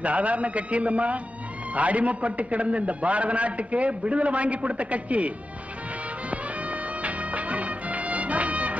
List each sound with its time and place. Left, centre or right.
0.0 s a man's voice: right
6.3 s music: right